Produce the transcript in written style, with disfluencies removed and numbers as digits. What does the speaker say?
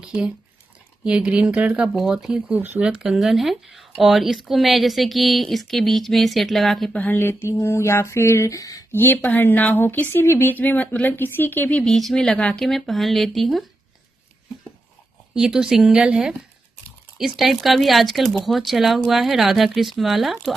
देखिए ये green colour का बहुत ही खूबसूरत कंगन है और इसको मैं जैसे कि इसके बीच में सेट लगा के पहन लेती हूँ या फिर ये पहनना हो किसी भी बीच में, मतलब किसी के भी बीच में लगा के मैं पहन लेती हूँ। ये तो सिंगल है। इस टाइप का भी आजकल बहुत चला हुआ है राधा कृष्ण वाला, तो।